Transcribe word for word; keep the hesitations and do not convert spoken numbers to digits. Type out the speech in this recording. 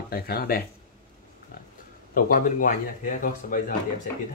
Này khá là đẹp. Tổng quan bên ngoài như này thế thôi. Bây giờ thì em sẽ tiến